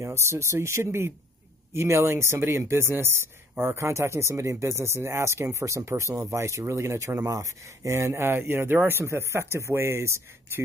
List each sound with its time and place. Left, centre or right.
0.0 s speech: right